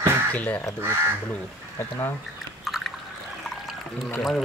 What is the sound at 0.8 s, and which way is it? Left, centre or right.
Speech, right.